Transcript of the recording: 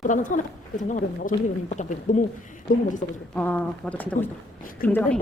나는 처음에 그 정영아 배우님하고 전소미 배우님밖에 안 보여. 너무 너무 멋있어가지고. 아 맞아, 진짜 멋있다. 근데. 존재감이.